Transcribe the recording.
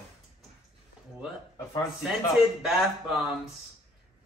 What? A fancy Scented bath bombs.